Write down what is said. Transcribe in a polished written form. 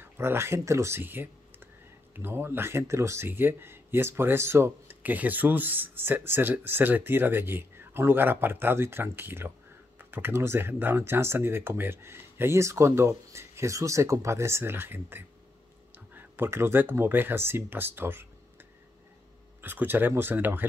Ahora la gente lo sigue, ¿no? La gente lo sigue y es por eso que Jesús se retira de allí, a un lugar apartado y tranquilo, porque no los daban chance ni de comer. Y ahí es cuando Jesús se compadece de la gente, ¿no? Porque los ve como ovejas sin pastor. Lo escucharemos en el Evangelio.